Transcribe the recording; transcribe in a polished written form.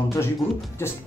সন্ত্রাসী group just.